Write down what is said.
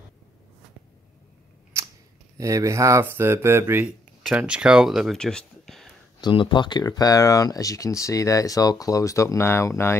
Here we have the Burberry trench coat that we've just done the pocket repair on. As you can see there, it's all closed up now, nice.